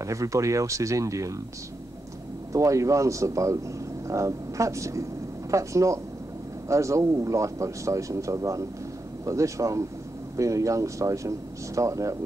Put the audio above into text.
And everybody else is Indians. The way he runs the boat, perhaps not as all lifeboat stations are run, but this one, being a young station, starting out.